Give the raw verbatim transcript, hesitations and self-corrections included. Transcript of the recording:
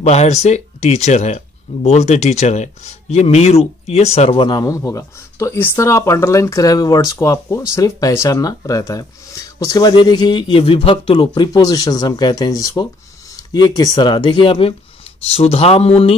बाहर से टीचर है, बोलते टीचर है। ये मीरू, ये सर्वनामम होगा। तो इस तरह आप अंडरलाइन करे हुए वर्ड्स को आपको सिर्फ पहचानना रहता है। उसके बाद ये देखिए, ये विभक्तुलु प्रीपोजिशंस हम कहते हैं जिसको, ये किस तरह देखिए यहाँ पे सुधामुनि।